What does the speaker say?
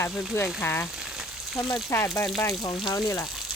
เพื่อนๆค่ะ ธรรมชาติบ้านๆของเฮานี่ล่ะ